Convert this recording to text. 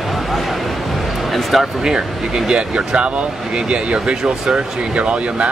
And start from here. You can get your travel, you can get your visual search, you can get all your maps.